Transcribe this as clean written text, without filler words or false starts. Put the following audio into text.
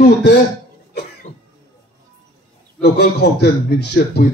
Tute local khawm ten min hriatpui.